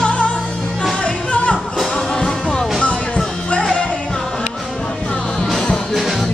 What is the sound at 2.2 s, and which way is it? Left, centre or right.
Music, centre.